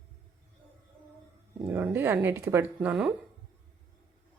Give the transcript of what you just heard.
ఇదిగోండి, అన్నిటికీ పెడుతున్నాను.